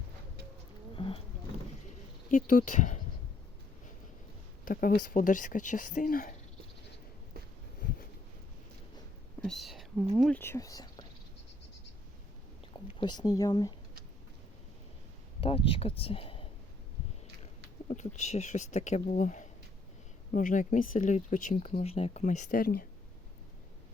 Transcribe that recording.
І тут така господарська частина. Ось мульча всяка. Компостні ями. Тачка це. Ну, тут ще щось таке було. Можна як місце для відпочинку, можна як майстерня.